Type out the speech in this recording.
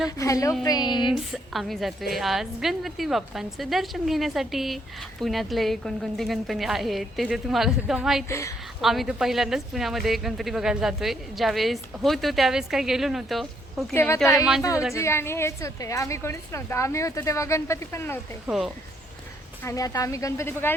Hello friends, आम्ही जातोय आज गणपती बाप्पांचं दर्शन घेण्यासाठी. पुण्यातले कोणकोणते गणपती आहेत ते तर तुम्हाला सुद्धा माहीत आहे. आम्ही तर पहिल्यांदाच पुण्यामध्ये गणपती बघायला जातोय. ज्यावेळेस होतो त्यावेळेस काही गेलो नव्हतो, हो की नाही? तेव्हा तेव्हा ताई, माणसं भाऊजी आणि हेच होते, आम्ही कोणीच नव्हतो. आम्ही होतो तेव्हा गणपती पण नव्हते. हो. आणि आता आम्ही गणपती बघायला.